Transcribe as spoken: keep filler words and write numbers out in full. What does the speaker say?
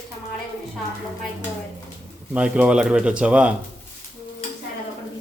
ఆడే ఉంది షాప్లో మైక్రోవేవ్. మైక్రోవేవ్ అక్కడ పెట్టొచ్చావా? సరే, అదొకటి.